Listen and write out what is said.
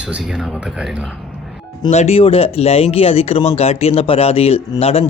വിശ്വസിക്കാനാവാത്ത കാര്യങ്ങളാണ്. നടിയോട് ലൈംഗിക അതിക്രമം കാട്ടിയെന്ന പരാതിയിൽ നടൻ